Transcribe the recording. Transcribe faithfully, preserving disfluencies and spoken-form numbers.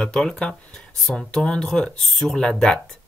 Только s'entendre sur la date.